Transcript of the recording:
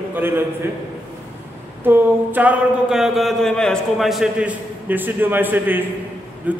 કરેલ છે. તો ચાર વર્ગો કયા કયા? તો એમાં એસ્કોમાઇસેટિસ, બેસિડિયોમાઇસેટિસ.